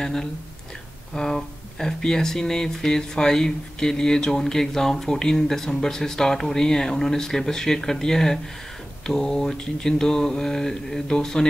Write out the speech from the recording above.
Channel. FPSC ने phase 5 के लिए जो उनके एग्ज़ाम 14 दिसंबर से स्टार्ट हो रही हैं, उन्होंने सिलेबस शेयर कर दिया है। तो जिन दोस्तों ने।